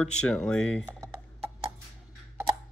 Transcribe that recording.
Unfortunately,